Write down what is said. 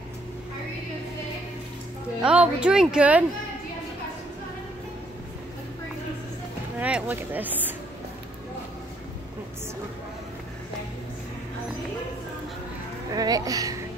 How are you doing today? Good. Oh, we're doing good. Good. Do you have any questions about anything? Looking for anything specific? All right, look at this. All right.